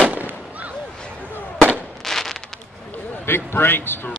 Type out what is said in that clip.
Big breaks for.